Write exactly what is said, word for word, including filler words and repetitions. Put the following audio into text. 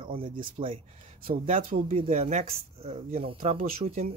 On the display. So that will be the next, uh, you know, troubleshooting.